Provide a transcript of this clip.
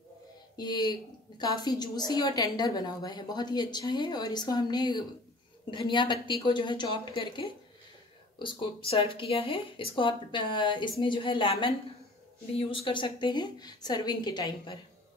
ये काफ़ी जूसी और टेंडर बना हुआ है, बहुत ही अच्छा है। और इसको हमने धनिया पत्ती को जो है चॉप्ड करके उसको सर्व किया है। इसको आप इसमें जो है लेमन भी यूज़ कर सकते हैं सर्विंग के टाइम पर।